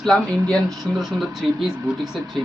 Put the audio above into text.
ইসলাম Indian সুন্দর সুন্দর three piece, বুটিক্সের থ্রি।